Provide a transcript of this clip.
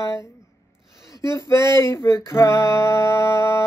Your favorite crime.